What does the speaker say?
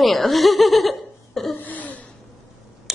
Yeah.